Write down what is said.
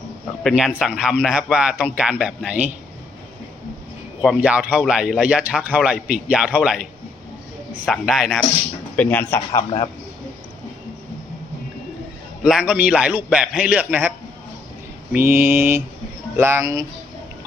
เป็นงานสั่งทำนะครับว่าต้องการแบบไหน ความยาวเท่าไหร่ ระยะชักเท่าไหร่ ปีกยาวเท่าไหร่ สั่งได้นะครับ เป็นงานสั่งทำนะครับ รางก็มีหลายรูปแบบให้เลือกนะครับ มี ราง